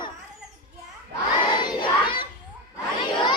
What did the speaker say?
బాలల విద్య.